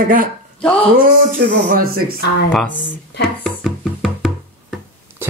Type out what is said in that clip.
I got 4, 3, 4, 5, 6. Pass. Pass.